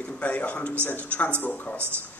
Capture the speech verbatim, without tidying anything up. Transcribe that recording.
Can pay one hundred percent of transport costs.